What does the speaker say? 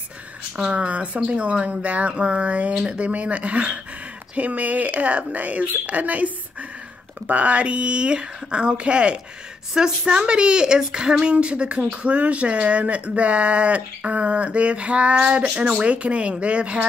Something along that line. They may not have, they may have a nice body. Okay, so somebody is coming to the conclusion that they have had an awakening. They have had